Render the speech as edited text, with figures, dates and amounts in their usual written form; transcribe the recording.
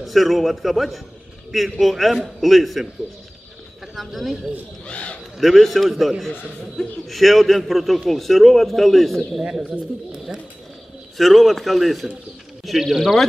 Сироватка, бач? І ОМ Лисенко. Так нам до них? Дивися ось далі. Ще один протокол. Сироватка Лисенко. Сироватка Лисенко. Чиняє. Давайте.